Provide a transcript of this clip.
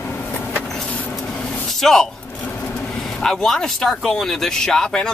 So, I want to start going to this shop, and I'm